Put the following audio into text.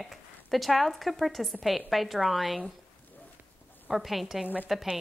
The child could participate by drawing or painting with the paint.